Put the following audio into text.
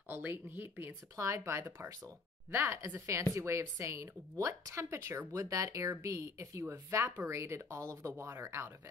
All latent heat being supplied by the parcel. That is a fancy way of saying what temperature would that air be if you evaporated all of the water out of it.